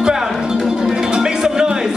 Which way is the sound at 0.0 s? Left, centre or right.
Centre.